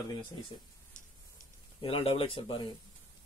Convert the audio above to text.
வருதுங்க சைஸு. இதெல்லாம் XXL பாருங்க.